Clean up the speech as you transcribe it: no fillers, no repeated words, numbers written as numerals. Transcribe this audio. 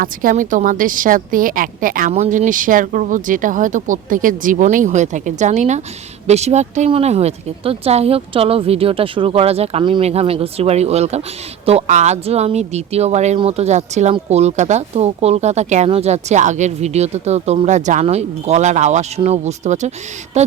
আজকে আমি তোমাদের সাথে একটা এমন জিনিস শেয়ার করব যেটা হয়তো প্রত্যেকের জীবনেই হয়ে থাকে, জানি না, বেশিরভাগটাই মনে হয়ে থাকে। তো যাই হোক, চলো ভিডিওটা শুরু করা যাক। আমি মেঘা, মেঘশ্রী বাড়ি welcome. তো আজও আমি দ্বিতীয়বারের মতো যাচ্ছিলাম কলকাতা। তো কলকাতা কেন যাচ্ছি আগের ভিডিওতে তো তোমরা জানোই, গলার আওয়াজ শুনেও বুঝতে পারছো। তা।